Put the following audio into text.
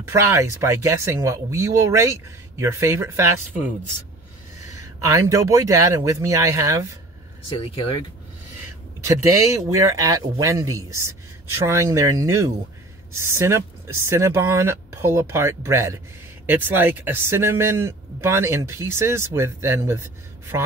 Surprised by guessing what we will rate your favorite fast foods. I'm Doughboy Dad, and with me I have Silly Killer. Today we're at Wendy's trying their new Cinnabon pull-apart bread. It's like a cinnamon bun in pieces with.